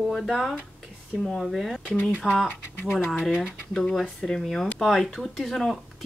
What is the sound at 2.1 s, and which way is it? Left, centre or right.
Speech, centre.